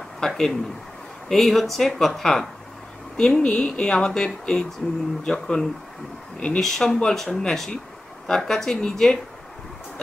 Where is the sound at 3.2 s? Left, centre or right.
Left.